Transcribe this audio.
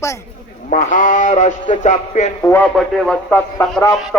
Maharashtra champion बुवा बडे वस्ताद संग्राम.